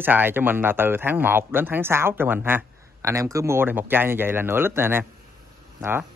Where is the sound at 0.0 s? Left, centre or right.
Centre.